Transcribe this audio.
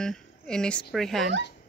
Inisprehan.